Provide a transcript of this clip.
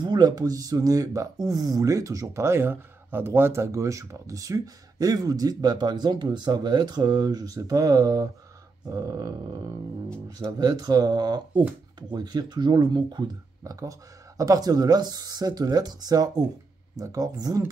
Vous la positionnez où vous voulez, toujours pareil, hein, à droite, à gauche ou par-dessus, et vous dites, par exemple, ça va être, je sais pas, ça va être un O, pour écrire toujours le mot coude, d'accord? À partir de là, cette lettre, c'est un O, d'accord? Vous ne